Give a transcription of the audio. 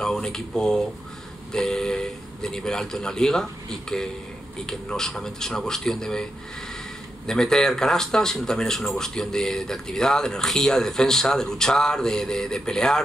Un equipo de nivel alto en la liga y que no solamente es una cuestión de meter canastas, sino también es una cuestión de actividad, de energía, de defensa, de luchar, de pelear.